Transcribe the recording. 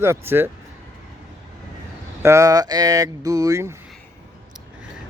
যাচ্ছে 1, 2।